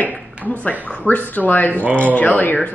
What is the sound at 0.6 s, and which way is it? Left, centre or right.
Speech, left.